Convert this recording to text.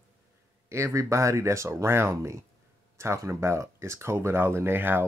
Everybody that's around me talking about it's COVID all in their house.